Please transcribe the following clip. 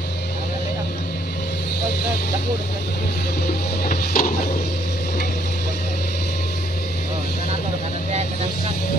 Dako na sila. Oh, kanato.